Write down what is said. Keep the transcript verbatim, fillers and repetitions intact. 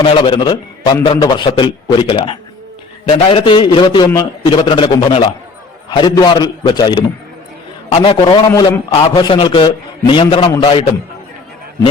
കുംഭമേള വരുന്നത് പന്ത്രണ്ട് വർഷത്തിൽ ഒരിക്കലാണ്. രണ്ടായിരത്തി ഇരുപത്തിയൊന്ന് ഇരുപത്തിരണ്ടിലെ കുംഭമേള ഹരിദ്വാറിൽ വെച്ചായിരുന്നു. അന്ന് കൊറോണ മൂലം ആഘോഷങ്ങൾക്ക് നിയന്ത്രണമുണ്ടായിട്ടും.